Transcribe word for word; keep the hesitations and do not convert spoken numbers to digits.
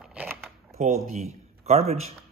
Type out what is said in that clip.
Pull the garbage.